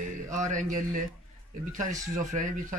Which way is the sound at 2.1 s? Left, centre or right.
Right.